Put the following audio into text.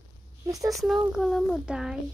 Mr. Snow Golem will die.